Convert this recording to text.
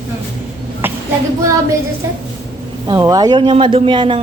Lagi po naka-medyas yan. Oh, ayaw niya madumihan ng